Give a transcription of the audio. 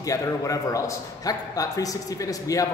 Together or whatever else. Heck, at 360 Fitness, we have